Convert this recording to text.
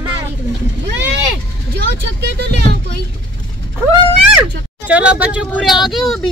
जो छक्के तो ले आओ कोई। चलो बच्चों पूरे आ गए हो अभी।